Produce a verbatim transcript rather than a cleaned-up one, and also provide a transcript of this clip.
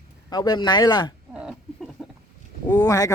เอาแบบไหนล่ะ โอ้ให้